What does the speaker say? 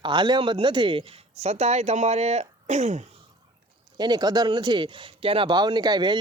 હાલે એમ જ નથી, છતાંય તમારે એની કદર નથી કે એના ભાવની કાંઈ વેલ્યુ.